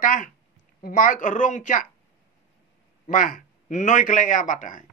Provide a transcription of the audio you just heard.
កាសបើករោងចក្របាទនុយក្លេអ៊ែរបាត់ហើយ។